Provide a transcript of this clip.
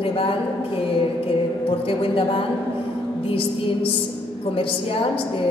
Treball que porteu endavant distints comerciants.